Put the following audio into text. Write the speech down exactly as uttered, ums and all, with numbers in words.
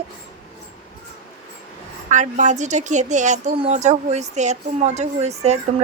আর ভাজিটা খেতে এত মজা হয়েছে, এত মজা হয়েছে, তোমরা।